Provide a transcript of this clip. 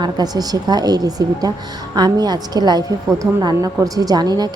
মার কাছে শেখা এই রেসিপিটা। আমি আজকে লাইফে প্রথম রান্না করছি, জানি না।